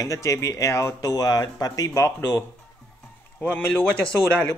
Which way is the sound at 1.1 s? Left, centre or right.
Left.